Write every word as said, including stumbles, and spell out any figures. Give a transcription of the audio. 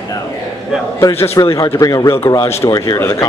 Yeah. But it's just really hard to bring a real garage door here to the